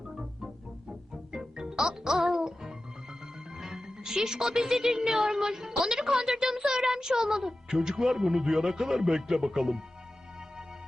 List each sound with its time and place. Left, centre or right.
1.3 s music: centre